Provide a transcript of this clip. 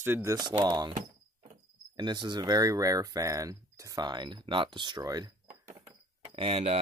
This long, and this is a very rare fan to find, not destroyed. And